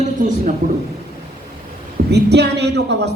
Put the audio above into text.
చూసినప్పుడు విద్య అనేది ఒక వస్తువు.